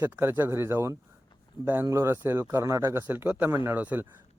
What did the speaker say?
शेतकऱ्याच्या घरी जाऊन, बँगलोर असेल, कर्नाटक असेल किंवा तमिळनाडू असेल.